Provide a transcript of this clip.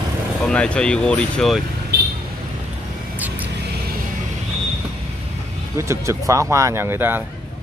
Hôm nay cho Igo đi chơi. Cứ trực trực phá hoa nhà người ta.